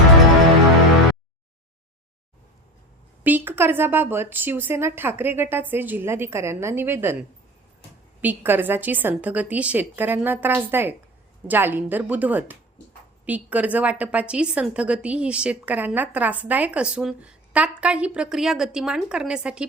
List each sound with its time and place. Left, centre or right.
3.2 s a woman's voice: centre